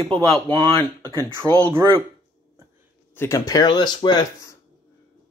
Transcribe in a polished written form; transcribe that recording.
People that want a control group to compare this with.